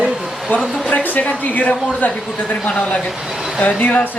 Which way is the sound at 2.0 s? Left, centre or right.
Left.